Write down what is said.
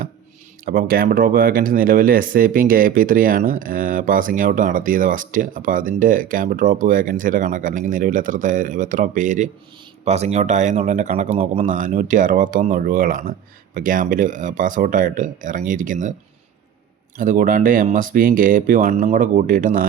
അപ്പം camp drop vacancy നിലവിൽ SAPയും KP 3 ആണ് പാസിംഗ് ഔട്ട് നടത്തിയത് ഫസ്റ്റ്. അപ്പോൾ അതിന്റെ ക്യാമ്പ് ഡ്രോപ്പ് വേക്കൻസിയുടെ കണക്ക് അല്ലെങ്കിൽ നിലവിൽ എത്ര പേര് പാസിംഗ് ഔട്ട് ആയെന്നുള്ളതിന്റെ കണക്ക് നോക്കുമ്പോൾ 461 ഒഴിവുകളാണ് ഇപ്പോൾ ക്യാമ്പിൽ പാസ് ഔട്ടായിട്ട് ഇറങ്ങിയിരിക്കുന്നത്. അതുകൂടാണ്ട് MSBയും KP 1ഉം കൂടെ കൂട്ടിയിട്ട്.